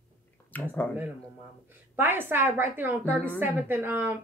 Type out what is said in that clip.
That's the minimum, Mama. Fireside right there on 37th and